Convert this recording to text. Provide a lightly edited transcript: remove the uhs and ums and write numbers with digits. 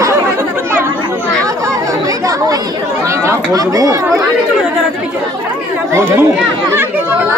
हाँ, खोल दूँ। खोल दूँ।